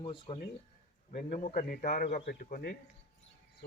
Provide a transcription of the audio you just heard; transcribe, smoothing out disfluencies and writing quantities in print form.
మూసుకొని వెన్నుముక నిటారుగా పెట్టుకొని.